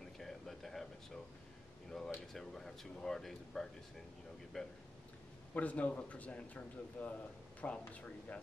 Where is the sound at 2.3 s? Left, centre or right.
Centre.